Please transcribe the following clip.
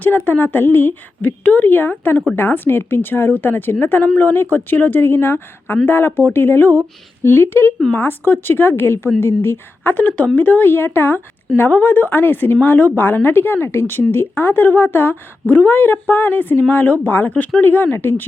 తన తల్లి విక్టోరియా తనకు డాన్స్ నేర్పించారు. తన చిన్నతనంలోనే కొచ్చిలో జరిగిన అందాల పోటీలలో లిటిల్ మాస్కొచ్చిగా గెలుపొందింది. అతను 9వ ఏట నవవధు అనే సినిమాలో బాలనటిగా నటించింది. ఆ తరువాత గురువాయూరప్ప అనే సినిమాలో బాలకృష్ణుడిగా నటించింది.